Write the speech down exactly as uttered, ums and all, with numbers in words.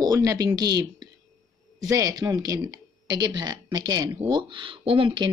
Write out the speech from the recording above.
وقلنا بنجيب that ممكن أجيبها مكان who وممكن.